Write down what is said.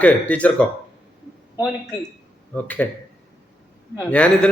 ടീച്ചർക്കോ? മോനിക്ക്. ഓക്കെ. ഞാനിതിന്.